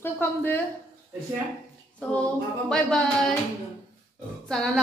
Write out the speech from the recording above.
खालामदो। स' bye bye. जाना।